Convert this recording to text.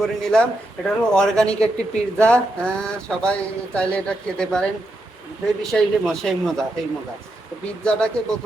করে নিলাম। এটা হলো অর্গানিক একটি পিৎজা, সবাই চাইলে এটা খেতে পারেন। সেই বিষয় সেই মজা, সেই মজা। তো পিৎজাটাকে প্রথম।